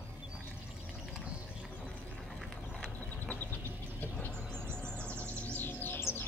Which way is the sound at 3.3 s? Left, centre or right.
Left.